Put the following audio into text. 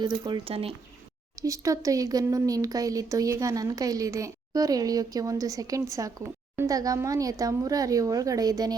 ತೆಗೆದುಕೊಳ್ತಾನೆ. ಇಷ್ಟೊತ್ತು ಈ ಗನ್ನು ನಿನ್ನ ಕೈಲಿತ್ತು, ಈಗ ನನ್ನ ಕೈಲಿದೆ. ಟ್ರಿಗರ್ ಎಳೆಯೋಕೆ ಒಂದು ಸೆಕೆಂಡ್ ಸಾಕು ಅಂದಾಗ ಮಾನ್ಯತಾ ಮುರಾರಿ ಒಳಗಡೆ ಇದ್ದಾನೆ.